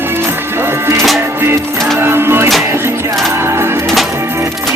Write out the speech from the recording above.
Хто ти є, ти взяла моє життя.